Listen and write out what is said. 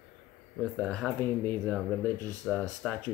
With having these religious statues.